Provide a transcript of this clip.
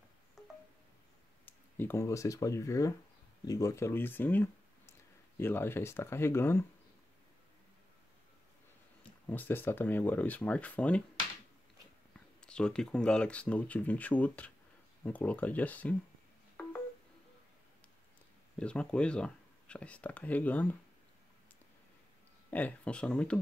E como vocês podem ver, ligou aqui a luzinha e lá já está carregando. Vamos testar também agora o smartphone. Estou aqui com o Galaxy Note 20 Ultra. Vamos colocar de assim. Mesma coisa, ó. Já está carregando. Funciona muito